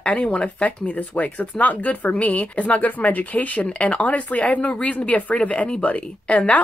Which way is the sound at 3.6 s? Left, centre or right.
Left.